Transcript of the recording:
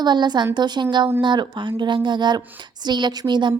వల్ల సంతోషంగా ఉన్నారు పాండురంగ గారు. శ్రీలక్ష్మి.